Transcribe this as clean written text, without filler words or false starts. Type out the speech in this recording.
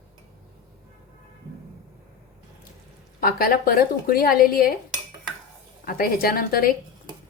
पाकाला परत उकळी आलेली आहे. आता ह्याच्यानंतर एक